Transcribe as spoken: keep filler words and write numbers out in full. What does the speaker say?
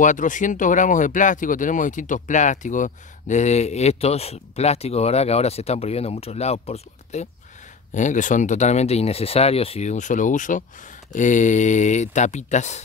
cuatrocientos gramos de plástico, tenemos distintos plásticos, desde estos plásticos, ¿verdad?, que ahora se están prohibiendo en muchos lados, por suerte, ¿eh? Que son totalmente innecesarios y de un solo uso. Eh, tapitas.